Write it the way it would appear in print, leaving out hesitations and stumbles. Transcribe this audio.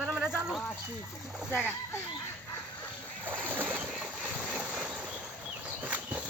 আমরা চালু জায়গা।